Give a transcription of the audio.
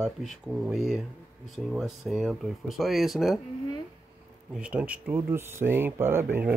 Lápis com E e sem um acento. E foi só esse, né? Uhum. O restante tudo sem parabéns. Mas